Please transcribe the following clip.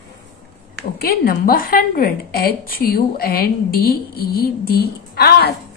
Okay, number 100. HUNDEDR.